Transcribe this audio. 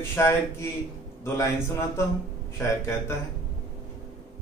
शायर की दो लाइन सुनाता हूँ। शायर कहता है।